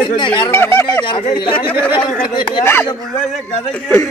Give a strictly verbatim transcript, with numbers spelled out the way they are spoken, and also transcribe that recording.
என்ன கர்மம், என்ன அதை தாங்க இல்லாத கட்டத்துல இந்த புள்ள இதை கதைக்கிறது.